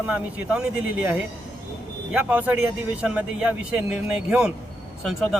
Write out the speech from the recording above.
आम्ही चेतावणी दिलेली आहे. या पावसाळी अधिवेशनामध्ये या विषयी निर्णय घेऊन संशोधन.